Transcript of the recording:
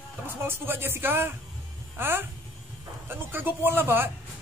Ta mas malastog ak diad sika. Ha? Ta no kagwapuan labat,